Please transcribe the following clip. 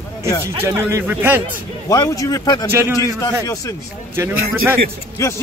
If you genuinely repent. Why would you repent and genuinely Jesus died for your sins? Genuinely repent. Yes.